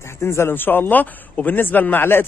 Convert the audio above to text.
هتنزل ان شاء الله. وبالنسبة لمعلقه.